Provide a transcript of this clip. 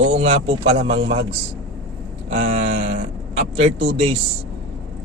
Oo nga po pala, Mang Mags. After 2 days,